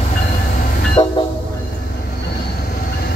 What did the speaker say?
(no speech)